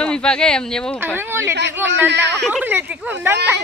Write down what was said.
Mipagé émyébo supak. Ngo letiku émna, ngo letiku émna.